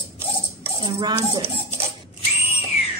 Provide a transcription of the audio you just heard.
and round them.